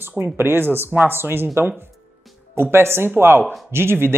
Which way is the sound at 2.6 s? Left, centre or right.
Right.